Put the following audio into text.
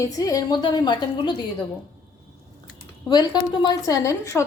এর মধ্যে আমি মাটনগুলো দিয়ে দেবো। Welcome to my channel.